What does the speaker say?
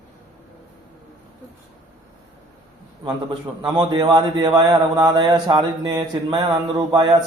మంత్రపుష్పం. నమో దేవాది దేవాయ రఘునాథాయ శారిజ్ఞే చిన్మయ నందరూపాయ.